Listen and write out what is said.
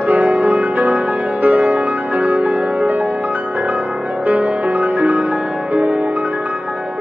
(no speech)